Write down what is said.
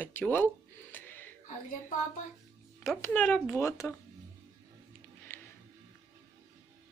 Котел. А где папа? Папа на работу.